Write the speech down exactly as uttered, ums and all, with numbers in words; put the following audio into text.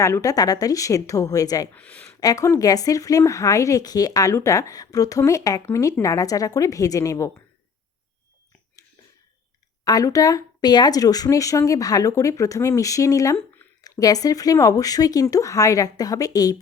আলুটা তাড়াতাড়ি সেদ্ধ হয়ে যায়। এখন গ্যাসের ফ্লেম হাই রেখে আলুটা প্রথমে এক মিনিট নাড়াচাড়া করে ভেজে নেব। আলুটা পেঁয়াজ রসুনের সঙ্গে ভালো করে প্রথমে মিশিয়ে নিলাম। গ্যাসের ফ্লেম অবশ্যই কিন্তু হাই রাখতে হবে এই।